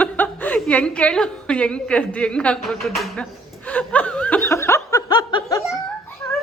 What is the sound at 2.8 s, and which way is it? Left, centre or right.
Speech, centre.